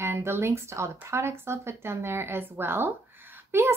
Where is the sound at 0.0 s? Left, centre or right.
Right.